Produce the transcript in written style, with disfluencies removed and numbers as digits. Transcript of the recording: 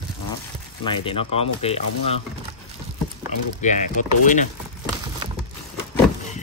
Đó. Này thì nó có một cái ống ruột gà có túi nè.